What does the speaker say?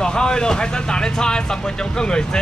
外口彼落海产档咧炒，3分钟滚落。